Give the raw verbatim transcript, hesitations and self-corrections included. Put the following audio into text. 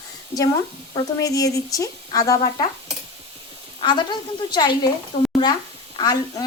যেমন প্রথমে দিয়ে দিচ্ছি আদা বাটা। আদাটা কিন্তু চাইলে তোমরা আল।